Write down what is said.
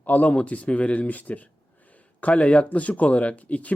Alamut ismi verilmiştir. Kale yaklaşık olarak 2.